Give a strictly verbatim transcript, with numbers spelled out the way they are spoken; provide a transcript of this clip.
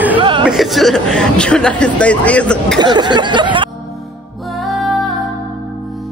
Bitch, United States is a country.